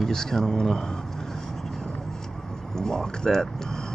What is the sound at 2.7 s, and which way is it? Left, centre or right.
Speech, centre.